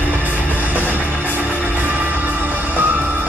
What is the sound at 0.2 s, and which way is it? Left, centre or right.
Music, right.